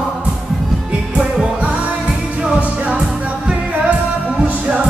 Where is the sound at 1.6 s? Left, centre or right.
Right.